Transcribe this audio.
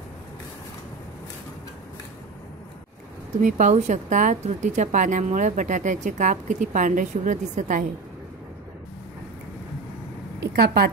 तुम्ही पाहू शकता, तुरटीच्या पाण्यामुळे बटाट्याचे काप किती पांढरे शुभ्र दिसत आहे. एका.